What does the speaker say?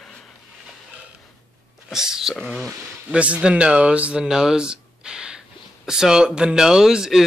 So this is the nose. The nose. So the nose